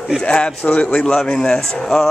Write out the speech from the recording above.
He's absolutely loving this. Oh.